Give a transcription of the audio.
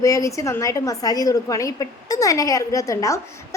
ഉപയോഗിച്ച് നന്നായിട്ട് മസാജ് ചെയ്ത് കൊടുക്കുകയാണെങ്കിൽ പെട്ടെന്ന് തന്നെ ഹെയർ ഗ്രോത്ത് ഉണ്ടാവും. അപ്പോൾ